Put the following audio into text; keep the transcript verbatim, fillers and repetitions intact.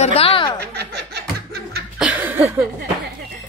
¿Verdad?